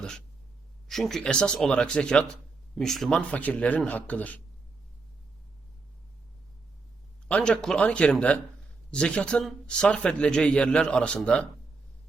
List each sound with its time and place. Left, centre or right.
0.9 s a man's voice: centre
3.2 s speech: left
7.8 s a man's voice: centre